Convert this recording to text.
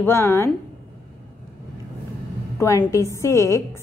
1, 26.